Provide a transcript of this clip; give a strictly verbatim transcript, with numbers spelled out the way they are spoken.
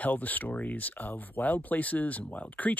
Tell the stories of wild places and wild creatures.